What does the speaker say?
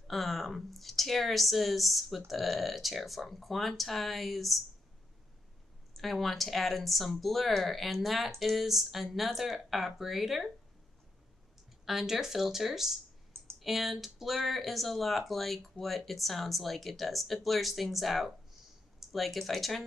terraces with the terraform quantize. I want to add in some blur, and that is another operator under filters. And blur is a lot like what it sounds like it does. It blurs things out. Like if I turn